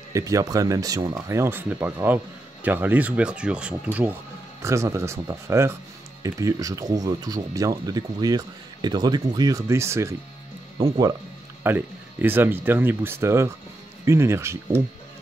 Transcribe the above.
Et puis après, même si on n'a rien, ce n'est pas grave, car les ouvertures sont toujours très intéressantes à faire. Et puis je trouve toujours bien de découvrir et de redécouvrir des séries. Donc voilà. Allez, les amis, dernier booster, une énergie eau.